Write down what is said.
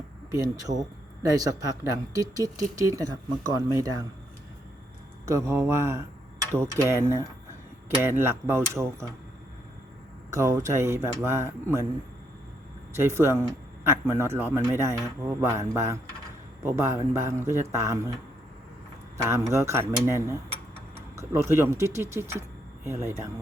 เปลี่ยนโช้คได้สักพักดังจิ๊ดจิ๊ดจิ๊ดจิ๊ดนะครับ เมื่อก่อนไม่ดัง ก็เพราะว่าตัวแกนนะ แกนหลักเบ้าโช้คครับ เขาใช้แบบว่าเหมือน ใช้เฟืองอัดเหมือนน็อตล้อมันไม่ได้ครับ เพราะว่าบ่าบาง พอบ่ามันบางมันก็จะตามครับ ตามก็ขันไม่แน่นนะ รถขยมจิ๊ดจิ๊ดจิ๊ดจิ๊ดอะไรดัง